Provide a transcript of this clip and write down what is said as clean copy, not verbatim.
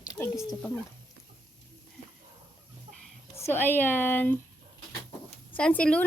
Ay, gusto pa mag. So, ayan. Saan si Luna?